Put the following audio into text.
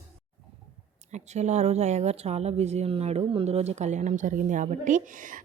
యాక్చువల్గా ఆ రోజు అయ్యగారు చాలా బిజీ ఉన్నాడు. ముందు రోజే కళ్యాణం జరిగింది కాబట్టి.